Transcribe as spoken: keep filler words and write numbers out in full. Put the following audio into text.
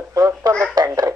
చూస్తుంది తండ్రి.